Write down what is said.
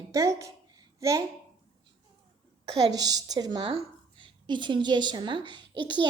Dök ve karıştırma. Üçüncü aşama. İki.